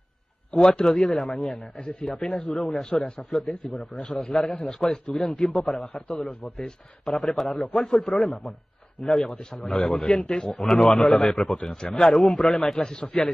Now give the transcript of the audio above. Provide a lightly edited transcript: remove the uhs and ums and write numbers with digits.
4:10 de la mañana, es decir, apenas duró unas horas a flote, y bueno, por unas horas largas en las cuales tuvieron tiempo para bajar todos los botes, para prepararlo. ¿Cuál fue el problema? Bueno, no había botes salvavidas suficientes. Una nueva nota de prepotencia, ¿no? Claro, hubo un problema de clases sociales.